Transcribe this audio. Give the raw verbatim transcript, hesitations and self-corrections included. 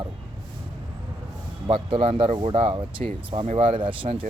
భక్తులందరూ కూడా వచ్చి స్వామివారి దర్శనం.